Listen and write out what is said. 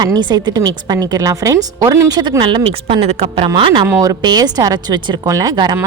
தண்ணி சேர்த்துட்டு மிக்ஸ் பண்ணிக்கலாம் ஃப்ரெண்ட்ஸ். ஒரு நிமிஷத்துக்கு நல்லா மிக்ஸ் பண்ணதுக்கப்புறமா நம்ம ஒரு பேஸ்ட் அரைச்சி வச்சுருக்கோம்ல, கரம்.